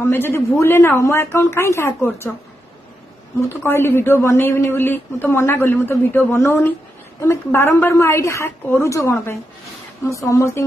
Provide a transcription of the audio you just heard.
ତମେ ଯଦି ଭୁଲରେ ନାଅ, ମୋ ଆକାଉଣ୍ଟ କାହିଁକି ହ୍ୟାକ୍ କରୁଛ? ମୁଁ ତ କହିଲି ଭିଡିଓ ବନେଇବିନି ବୋଲି, ମୁଁ ତ ମନା କଲି, ମୁଁ ତ ଭିଡିଓ ବନଉନି। ତମେ ବାରମ୍ବାର ମୋ ଆଇଡି ହ୍ୟାକ୍ କରୁଛ କଣ ପାଇଁ? ମୁଁ ସମସ୍ତଙ୍କୁ।